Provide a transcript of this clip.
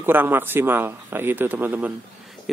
Kurang maksimal kayak gitu teman-teman.